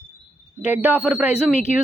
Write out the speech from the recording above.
Dead offer price మీకు use.